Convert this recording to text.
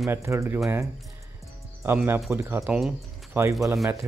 Method जो है अब मैं आपको दिखाता हूँ 5 वाला मेथड।